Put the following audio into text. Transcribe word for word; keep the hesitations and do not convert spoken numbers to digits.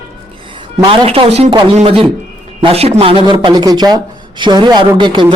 Maharashtra housing कॉलनीमधील Nashik महानगरपालिकेच्या शहरी आरोग्य केंद्र.